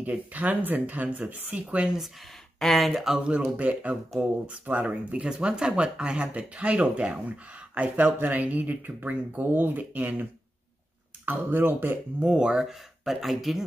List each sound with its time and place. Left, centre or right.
0.0 s speech: right
2.6 s speech: centre
3.5 s speech: right
11.2 s speech: right
12.2 s speech: centre